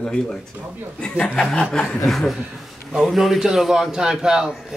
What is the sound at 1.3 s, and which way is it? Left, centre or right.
Speech, centre.